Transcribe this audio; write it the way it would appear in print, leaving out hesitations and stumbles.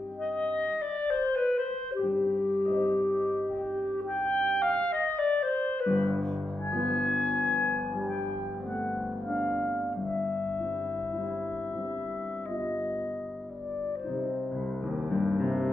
(no speech)